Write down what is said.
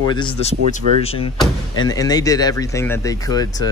This is the sports version, and they did everything that they could to